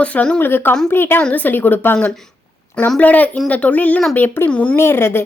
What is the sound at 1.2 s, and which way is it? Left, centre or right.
Speech, left.